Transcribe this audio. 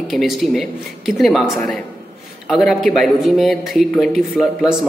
Chemistry में कितने marks आ रहे हैं। अगर आपके बायोलॉजी में 320 प्लस।